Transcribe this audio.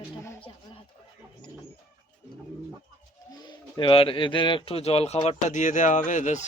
এবার এদের একটু জল খাবারটা দিয়ে দেওয়া হবে। এদের।